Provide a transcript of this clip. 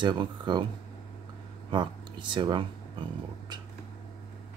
bằng 0 hoặc x bằng 1.